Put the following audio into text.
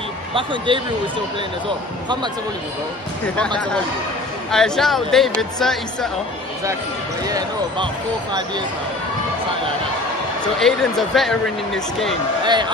Back when Gabriel was still playing as well. Come back to volleyball, bro. Come back to volleyball. Alright, shout out David, 30 setter. Exactly. But yeah, no, about 4 or 5 years now. Something like that. So Aiden's a veteran in this game. Hey,